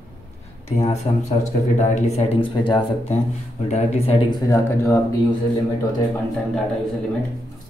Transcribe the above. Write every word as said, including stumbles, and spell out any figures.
तो यहाँ से हम सर्च करके डायरेक्टली सेटिंग्स पे जा सकते हैं और डायरेक्टली सेटिंग्स पे जाकर जो आपकी यूसेज लिमिट होते हैं, one time data usage limit.